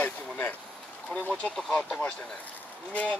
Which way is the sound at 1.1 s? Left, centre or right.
Left.